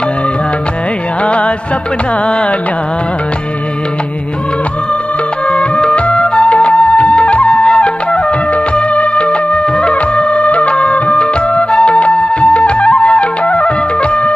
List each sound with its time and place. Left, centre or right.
1.2 s music: left
5.5 s music: left
8.7 s music of bollywood: left
11.7 s music: left